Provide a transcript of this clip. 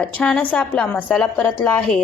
छान असा आपला मसाला परतला आहे.